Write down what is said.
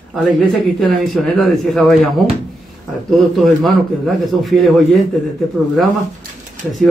A la Iglesia Cristiana Misionera de Ceja Bayamón, a todos estos hermanos que, ¿verdad?, que son fieles oyentes de este programa. Reciban